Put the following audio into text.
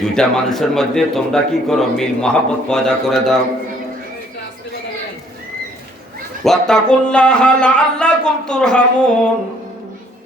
দুইটা মানুষের মধ্যে তোমরা কি করো? মিল মহাব্বত পয়দা করে দাও। ওয়াত্তাকুল্লাহা লাআল্লাকুম তুরহামুন।